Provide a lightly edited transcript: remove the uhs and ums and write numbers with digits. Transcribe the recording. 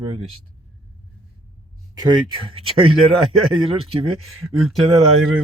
Böyle işte. Köyleri ayırır gibi ülkeler ayrılır.